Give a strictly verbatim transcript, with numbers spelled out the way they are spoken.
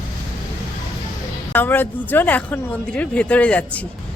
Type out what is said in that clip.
আমরা দুজন এখন মন্দিরের ভেতরে যাচ্ছি।